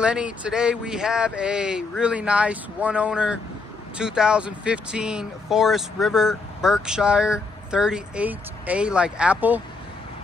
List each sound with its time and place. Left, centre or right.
0.0 s speech: centre